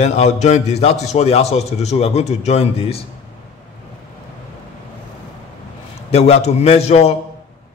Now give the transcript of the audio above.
Then I'll join this. That is what they asked us to do. So we are going to join this. Then we have to measure.